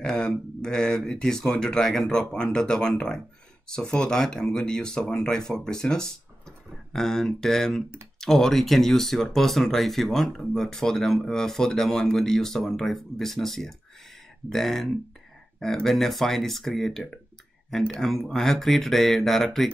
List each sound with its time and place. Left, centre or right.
0.0 s speech: centre